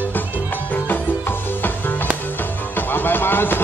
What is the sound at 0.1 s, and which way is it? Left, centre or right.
Music, left.